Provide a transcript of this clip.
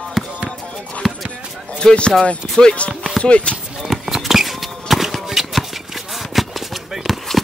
Twitch time. Twitch. Twitch.